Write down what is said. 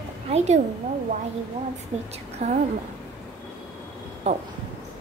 I don't know why he wants me to come. Oh.